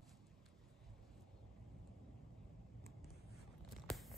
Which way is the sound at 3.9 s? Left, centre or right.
Centre.